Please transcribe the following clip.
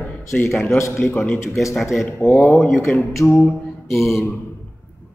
So you can just click on it to get started, or you can do in.